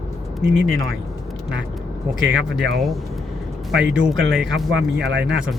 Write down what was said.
นิดๆหน่อยๆนะโอเคครับเดี๋ยว ไปดูกันเลยครับว่ามีอะไรน่าสน